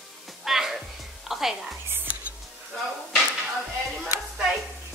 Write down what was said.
Okay, guys. So I'm adding my steak.